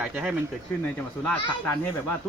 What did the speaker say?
อยากจะให้มันเกิดขึ้นในจังหวัดสุราษฎร์ผลักดันให้แบบว่า